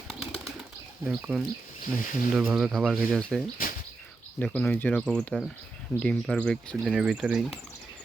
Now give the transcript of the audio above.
দেখুন অনেক সুন্দরভাবে খাবার খেতেছে। দেখুন ওই জোড়া কবুতর ডিম পারবে কিছুদিনের ভিতরেই।